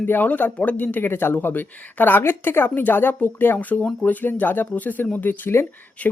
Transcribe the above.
দেওয়া হলো, তার পরের দিন থেকে এটা চালু হবে। তার আগের থেকে আপনি যা যা প্রক্রিয়ায় অংশগ্রহণ করেছিলেন, যা যা প্রসেসের মধ্যে ছিলেন,